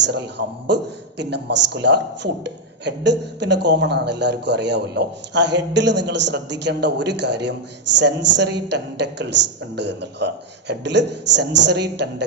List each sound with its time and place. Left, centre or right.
0.0 s a man's voice: right